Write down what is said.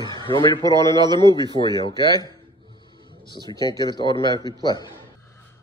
You want me to put on another movie for you, okay? Since we can't get it to automatically play.